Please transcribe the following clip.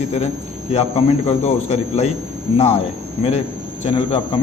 तरह कि आप कमेंट कर दो और उसका रिप्लाई ना आए। मेरे चैनल पे आप कमेंट।